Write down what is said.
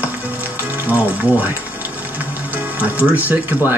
Oh boy. My first Sitka black.